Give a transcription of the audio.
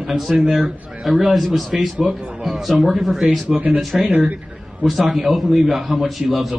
I'm sitting there. I realized it was Facebook, so I'm working for Facebook, and the trainer was talking openly about how much he loves.